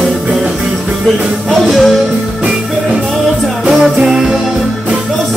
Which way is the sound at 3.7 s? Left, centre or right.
Centre.